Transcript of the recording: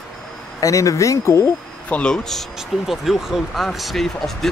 En in de winkel van Loods stond dat heel groot aangeschreven als dit.